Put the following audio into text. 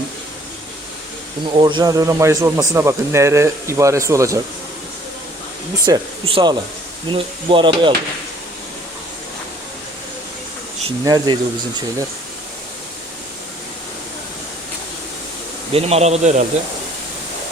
Bunun orijinal Renault mayası olmasına bakın. NR ibaresi olacak. Bu sert, bu sağlam. Bunu bu arabaya aldık. Şimdi neredeydi o bizim şeyler? Benim arabada herhalde.